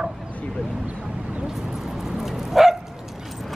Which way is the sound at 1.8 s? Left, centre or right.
Centre.